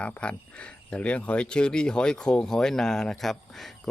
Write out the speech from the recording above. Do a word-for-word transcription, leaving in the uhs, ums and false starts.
าพันธุ์จะเลี้ยงหอยเชอรี่หอยโข่งหอยนานะครับ